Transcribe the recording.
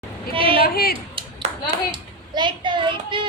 Itu Lohit. Lohit. Lighter itu.